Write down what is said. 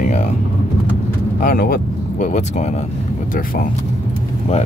I don't know what's going on with their phone, but.